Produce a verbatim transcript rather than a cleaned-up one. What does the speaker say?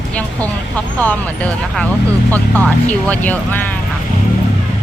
ยังคง top form เหมือนเดิมนะคะ ก็คือคนต่อคิวกันเยอะมากค่ะ